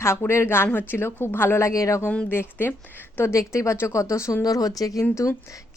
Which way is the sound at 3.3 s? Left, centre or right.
Left.